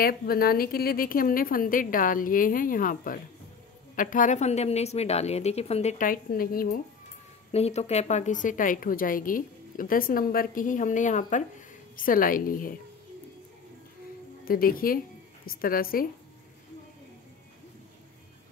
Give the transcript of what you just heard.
Cap बनाने के लिए देखिए हमने फंदे डाल लिए हैं, यहाँ पर 18 फंदे हमने इसमें डाले हैं। देखिए फंदे टाइट नहीं हो, नहीं तो कैप आगे से टाइट हो जाएगी। 10 नंबर की ही हमने यहाँ पर सिलाई ली है। तो देखिए इस तरह से।